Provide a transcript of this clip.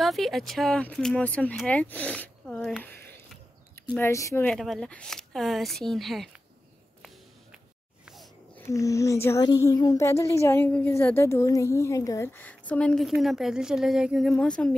काफ़ी अच्छा मौसम है और बारिश वगैरह वाला सीन है। मैं जा रही हूँ, पैदल ही जा रही हूँ क्योंकि ज़्यादा दूर नहीं है घर। सो मैंने कहा क्यों ना पैदल चला जाए क्योंकि मौसम।